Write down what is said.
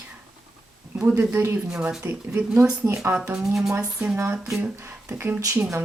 Буде дорівнювати відносній атомній масі натрію. Таким чином,